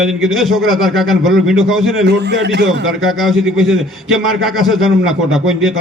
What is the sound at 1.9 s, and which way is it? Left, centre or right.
Speech, right.